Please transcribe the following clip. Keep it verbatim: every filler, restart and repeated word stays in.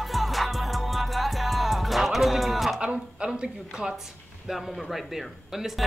Playing my hand with my Glock out. No, I don't think you caught. I don't. I don't think you caught that moment right there. When this